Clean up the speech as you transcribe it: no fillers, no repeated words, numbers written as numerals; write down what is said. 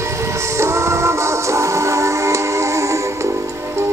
Summertime.